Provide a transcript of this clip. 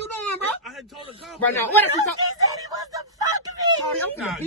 You doing, bro? I had told her Bro, now what you talking? He said he wants to fuck me. Nah,